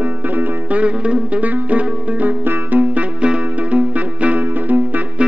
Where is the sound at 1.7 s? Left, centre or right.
Right.